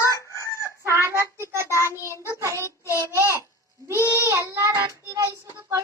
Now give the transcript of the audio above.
ಸಾರ್ವತ್ರಿಕ ದಾನಿ ಎಂದು ಕರೆಯುತ್ತೇವೆ. ಬಿ ಎಲ್ಲರ ಹತ್ತಿರ ಇಸಿದುಕೊಳ್ಳುವ.